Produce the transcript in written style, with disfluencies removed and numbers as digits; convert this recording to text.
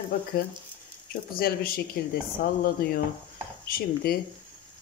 Bakın çok güzel bir şekilde sallanıyor. Şimdi